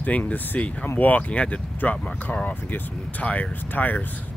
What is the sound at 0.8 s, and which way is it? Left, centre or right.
Speech, left.